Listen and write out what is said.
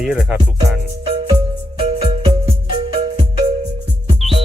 นี้เลยครับทุกท่าน